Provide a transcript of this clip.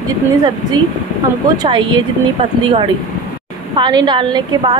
जितनी सब्ज़ी हमको चाहिए, जितनी पतली गाढ़ी। पानी डालने के बाद।